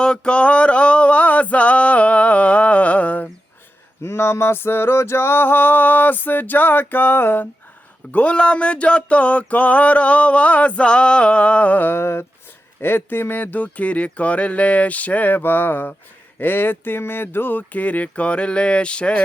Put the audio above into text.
করো আজাদ। নামাজ, রোজা, হজ, জাকাত, গোলাম যত করো আজাদ। এতিমে দুঃখীর করলে সেবা, এতিমে দুঃখীর করলে সেবা।